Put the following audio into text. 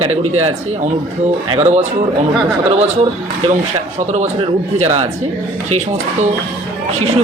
ক্যাটাগরিতে আছে অনূর্ধ্ব 11 বছর, অনূর্ধ্ব 17 বছর এবং 17 বছরের ঊর্ধ্বে যারা আছে সেই সমস্ত শিশু।